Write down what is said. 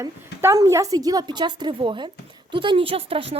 Там я сиділа під час тривоги. Тут нічого страшного.